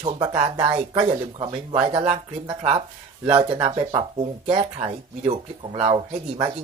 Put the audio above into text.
ชมประการใดก็อย่าลืมคอมเมนต์ไว้ด้านล่างคลิปนะครับ เราจะนำไปปรับปรุงแก้ไขวิดีโอคลิปของเราให้ดีมากยิ่ง